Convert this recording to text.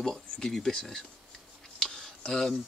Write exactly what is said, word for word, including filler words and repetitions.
What give you business. Um,